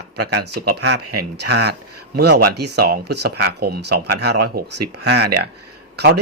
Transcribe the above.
ประกันสุขภาพแห่งชาติ เมื่อวันที่ 2 พฤษภาคม 2565 เนี่ยเขาได้